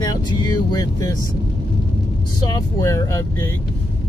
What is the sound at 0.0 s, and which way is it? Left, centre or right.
Vehicle, centre.